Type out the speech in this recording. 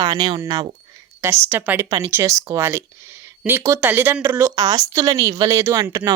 బాగానే ఉన్నావు, కష్టపడి పని చేసుకోవాలి. నీకు తల్లిదండ్రులు ఆస్తులని ఇవ్వలేదు అంటున్నావు.